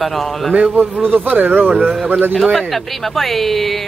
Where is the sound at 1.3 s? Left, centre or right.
Right.